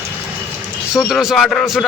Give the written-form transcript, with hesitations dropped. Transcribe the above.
1700-1800।